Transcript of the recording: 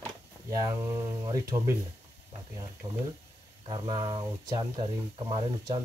Yang Ridomil, pakai yang Ridomil karena hujan dari kemarin hujan.